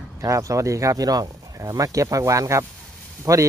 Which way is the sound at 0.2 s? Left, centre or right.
Right.